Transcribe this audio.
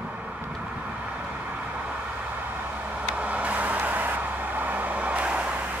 (no speech)